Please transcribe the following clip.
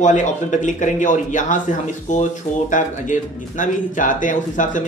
वाले ऑप्शन पर क्लिक करेंगे और यहाँ से हम इसको छोटा जितना भी चाहते हैं उस हिसाब से हम।